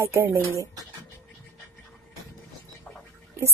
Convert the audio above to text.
कर लेंगे। इस।